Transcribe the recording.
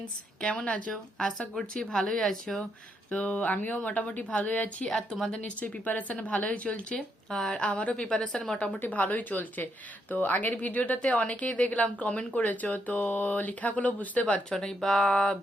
কেমন আছো? আশা করছি ভালোই আছো। তো আমিও মোটামুটি ভালোই আছি, আর তোমাদের নিশ্চয়ই প্রিপারেশন ভালোই চলছে, আর আমারও প্রিপারেশন মোটামুটি ভালোই চলছে। তো আগের ভিডিওটাতে অনেকেই দেখলাম কমেন্ট করেছো, তো লেখাগুলো বুঝতে পারছো না বা।